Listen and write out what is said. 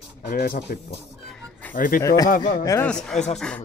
Eli ei saa tippua. Ei vittu, ei saa.